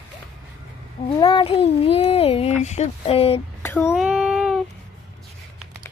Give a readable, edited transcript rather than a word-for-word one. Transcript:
หน้าที่21ถึง